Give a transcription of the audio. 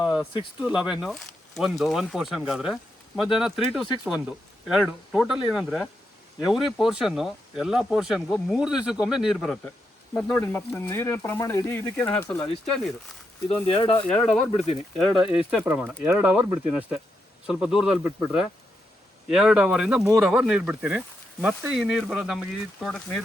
6 to 11 ಒಂದು ಪೋರ್ಷನ್ಗಾದರೆ, ಮಧ್ಯಾಹ್ನ 3 to 6 ಒಂದು, ಎರಡು. ಟೋಟಲ್ ಏನಂದರೆ ಎವ್ರಿ ಪೋರ್ಷನ್ನು, ಎಲ್ಲ ಪೋರ್ಷನ್ಗೂ 3 ದಿವಸಕ್ಕೊಮ್ಮೆ ನೀರು ಬರುತ್ತೆ. ಮತ್ತು ನೋಡಿ, ಮತ್ತು ನೀರಿನ ಪ್ರಮಾಣ ಇಡೀ ಇದಕ್ಕೇನು ಹಾರಿಸಲ್ಲ, ಇಷ್ಟೇ ನೀರು. ಇದೊಂದು 2 ಅವರ್ ಬಿಡ್ತೀನಿ, ಎರಡು ಇಷ್ಟೇ ಪ್ರಮಾಣ, 2 ಅವರ್ ಬಿಡ್ತೀನಿ ಅಷ್ಟೇ. ಸ್ವಲ್ಪ ದೂರದಲ್ಲಿ ಬಿಟ್ಬಿಟ್ರೆ 2 ಅವರಿಂದ 3 ಅವರ್ ನೀರು ಬಿಡ್ತೀನಿ. ಮತ್ತೆ ಈ ನೀರು ಬರೋದು ನಮಗೆ ಈ ತೋಟಕ್ಕೆ ನೀರು.